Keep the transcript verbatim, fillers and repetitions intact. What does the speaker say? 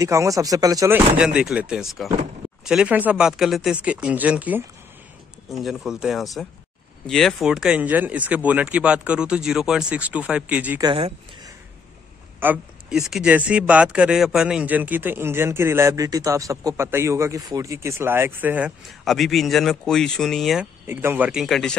दिखाऊंगा। सबसे पहले चलो इंजन देख लेते हैं इसका। चलिए फ्रेंड्स, अब बात कर लेते हैं इसके इंजन की। इंजन खोलते हैं यहाँ से। ये है फोर्ड का इंजन। इसके बोनट की बात करूँ तो zero point six two five K G का है। अब इसकी जैसी ही बात करें अपन इंजन की, तो इंजन की रिलायबिलिटी तो आप सबको पता ही होगा कि फोर्ड की किस लायक से है। अभी भी इंजन में कोई इशू नहीं है, एकदम वर्किंग कंडीशन।